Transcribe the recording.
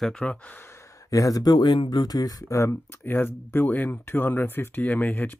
It has a built-in Bluetooth, it has built-in 250 mAh.